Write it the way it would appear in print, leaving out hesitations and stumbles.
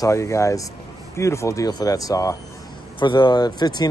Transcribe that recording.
Saw, you guys. Beautiful deal for that saw. For the 15.